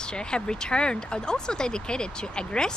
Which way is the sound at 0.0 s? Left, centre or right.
Centre.